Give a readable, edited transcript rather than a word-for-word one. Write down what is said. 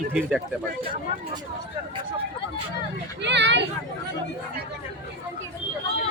ভিড় দেখতে পাচ্ছি।